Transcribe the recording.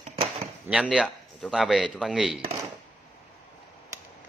Nhanh đi ạ, chúng ta về chúng ta nghỉ.